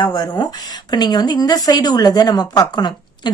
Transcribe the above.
வரும். இப்ப நீங்க வந்து இந்த சைடு உள்ளதை நம்ம பார்க்கணும்.